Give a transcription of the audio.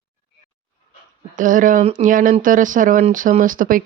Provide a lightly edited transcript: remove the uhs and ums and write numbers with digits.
तर यानंतर सर्वांचं मस्तपैकी.